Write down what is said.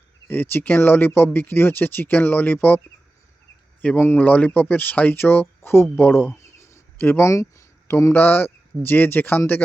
এই chicken lollipop বিক্রি হচ্ছে, চিকেন ললিপপ, এবং ললিপপের সাইজও খুব বড়। এবং তোমরা যে যেখান থেকে।